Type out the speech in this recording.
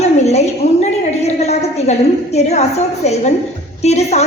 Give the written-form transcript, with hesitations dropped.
இல்லை. முன்னணி நடிகர்களாக திகழும் திரு அசோக் செல்வன், திரு.